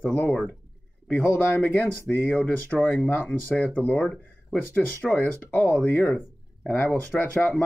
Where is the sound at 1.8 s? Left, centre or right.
Centre.